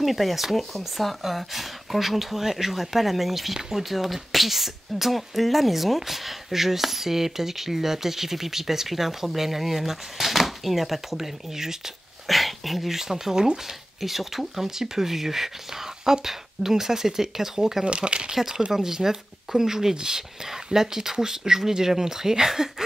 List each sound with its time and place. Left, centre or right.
0.0 s speech: centre
12.3 s speech: centre; by 13.6 s right
14.0 s speech: centre
17.8 s speech: right
18.3 s speech: centre